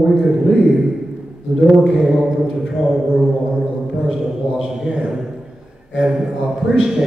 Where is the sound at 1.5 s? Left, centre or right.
Right.